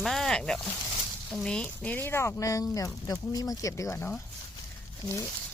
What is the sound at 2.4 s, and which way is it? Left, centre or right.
Speech, left.